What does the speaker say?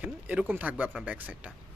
এরকম থাকবে আপনার ব্যাক সাইডটা।